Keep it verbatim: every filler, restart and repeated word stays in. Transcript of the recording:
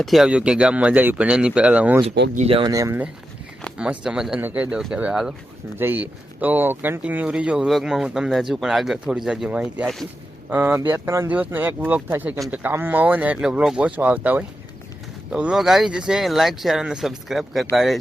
નથી આવજો કે ગામમાં જઈ, પણ એની પહેલાં હું જ પહોંચી જાઉં અને એમને મસ્ત મજાને કહી દઉં કે હવે હાલો જઈએ. તો કન્ટિન્યુ રહીજો વ્લોગમાં, હું તમને હજુ પણ આગળ થોડી જાજી માહિતી આપીશ. બે ત્રણ દિવસનો એક વ્લોગ થાય છે, કેમ કે કામમાં હોય ને એટલે વ્લોગ ઓછો આવતા હોય. તો વ્લોગ આવી જશે. લાઇક, શેર અને સબસ્ક્રાઈબ કરતા રહેજો.